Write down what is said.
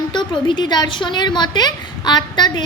প্রভৃতি দর্শনের মতে আত্মা।